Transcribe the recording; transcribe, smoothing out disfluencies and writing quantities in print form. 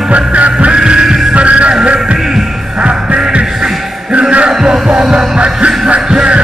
But that please, better let him be. I've been in sea, in the realm of all of my dreams, I can't.